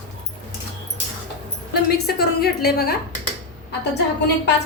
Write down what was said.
Mix करून घेतले बघा. आता झाकून एक 5